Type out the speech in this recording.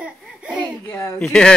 There you go. Yeah.